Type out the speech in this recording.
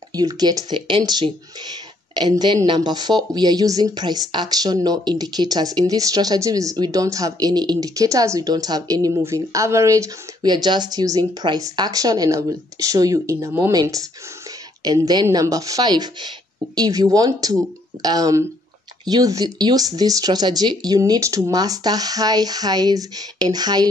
you'll get the entry. And then number four, we are using price action, no indicators. In this strategy, we don't have any indicators, we don't have any moving average. We are just using price action, and I will show you in a moment. And then number five, if you want to use this strategy, you need to master high highs and high